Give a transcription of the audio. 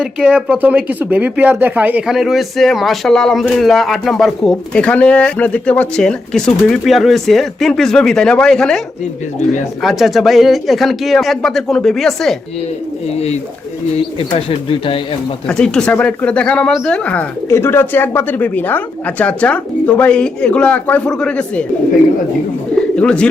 কে প্রথমে কিছু baby pair দেখায়। এখানে রয়েছে মাশাআল্লাহ আলহামদুলিল্লাহ 8 নাম্বার খুব। এখানে আপনারা দেখতে পাচ্ছেন কিছু বেবি পেয়ার রয়েছে, 3 পিস বেবি, তাই না ভাই? এখানে 3 পিস বেবি আছে। আচ্ছা আচ্ছা ভাই, এখানে কি এক বাতের কোনো বেবি আছে? এই পাশের দুইটাই এক বাতের। আচ্ছা, একটু সেপারেট করে দেখান আমাদের। হ্যাঁ, এই দুটো হচ্ছে এক বাতের বেবি না? আচ্ছা আচ্ছা, তো ভাই এগুলা কয় ফুট করে গেছে? এগুলো।